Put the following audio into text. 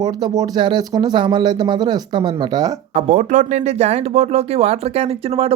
బోట్తో boat చేరేసుకుని సామాన్లు అయితే మాత్రం ఇస్తామన్నమాట. ఆ బోట్ లో నుండి జాయింట్ బోట్ లోకి వాటర్ can ఇచ్చిన వాడు.